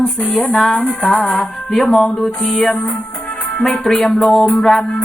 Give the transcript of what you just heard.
เสียน้ำตาเลี้ยวมองดูเจียม ไม่เตรียมโลมรัน